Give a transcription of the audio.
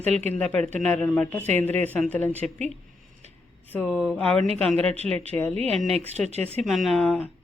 కింద పెడుతున్నారనమాట, సేంద్రియ సంతలు అని చెప్పి. సో ఆవిడని కంగ్రాచులేట్ చేయాలి. అండ్ నెక్స్ట్ వచ్చేసి మన